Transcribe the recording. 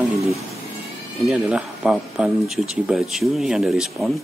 Ini adalah papan cuci baju yang dari spon.